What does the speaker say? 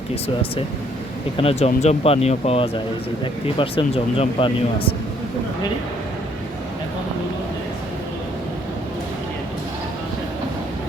কিছু আছে। এখানে জমজম পানীয় পাওয়া যায়, এই যে দেখতেই পারছেন জমজম পানীয় আছে। এখন।